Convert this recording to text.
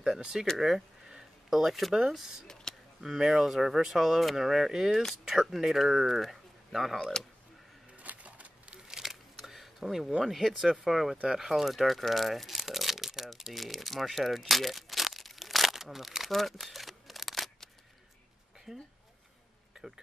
That in a secret rare. Electabuzz. Marill is a reverse holo, and the rare is Turtonator, non-holo. It's only one hit so far with that holo Darkrai. So we have the Marshadow GX on the front. Okay. Code.